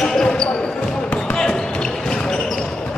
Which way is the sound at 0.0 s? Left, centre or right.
Centre.